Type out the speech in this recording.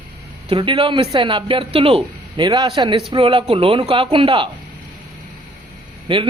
త్రుటిలో మిస్ అయిన అభ్యర్థులు నిరాశ నిస్పృహలకు లోను కాకుండా.